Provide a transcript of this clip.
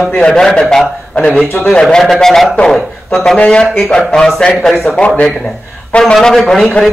વખતે 18% અને વેચો તો 18% લાગતો હોય, તો તમે અહીંયા એક સેટ કરી શકો રેટને. પણ માનો કે ઘણી ખરીદી.